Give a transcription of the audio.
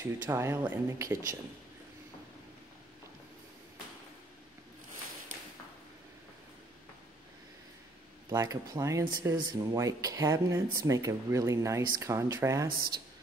Tile in the kitchen. Black appliances and white cabinets make a really nice contrast.